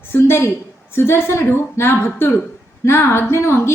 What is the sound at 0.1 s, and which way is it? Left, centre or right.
A woman's voice, left.